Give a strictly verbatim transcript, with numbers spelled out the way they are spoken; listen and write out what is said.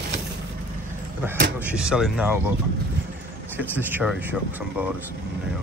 I don't know what she's selling now, but let's get to this charity shop because I'm bored as nails.